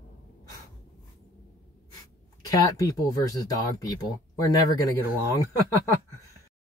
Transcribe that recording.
Cat people versus dog people. We're never going to get along.